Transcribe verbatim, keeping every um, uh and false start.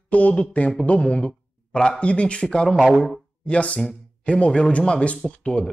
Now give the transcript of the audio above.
todo o tempo do mundo para identificar o malware e assim removê-lo de uma vez por todas.